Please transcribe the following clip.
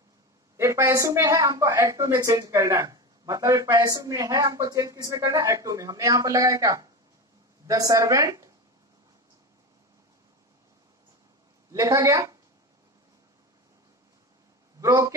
ये पैसिव में है, हमको एक्टिव में चेंज करना है, मतलब ये पैसिव में है, हमको चेंज किस में करना है, एक्टिव में। हमने यहाँ पर लगाया क्या, the servant लिखा गया, ब्रोकन।